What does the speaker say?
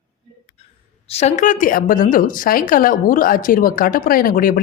ಸಂಕ್ರಾಂತಿ ಹಬ್ಬದಂದು ಸಾಯಂಕಾಲ ಊರು ಆಚೆ ಇರುವ ಕಾಟಪರಾಯನ ಗುಡಿಯ ಬಳಿ.